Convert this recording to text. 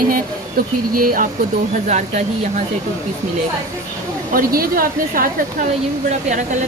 हैं तो फिर ये आपको 2000 का ही यहाँ से 2 पीस मिलेगा। और ये जो आपने साथ रखा हुआ है ये भी बड़ा प्यारा कलर।